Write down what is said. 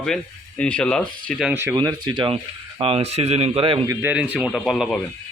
পাবেন ইনশাল্লাহ চিটাগং সেগুনের চিটাগং সিজনিং করা এবং কি 1.5 ইঞ্চি মোটা পাল্লা পাবেন।